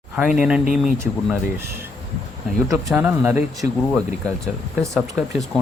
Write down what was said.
Hi, నేనండి మీ చిగురు నరేష్. నా YouTube channel Naresh Chiguru agriculture. Please subscribe చేసుకోండి.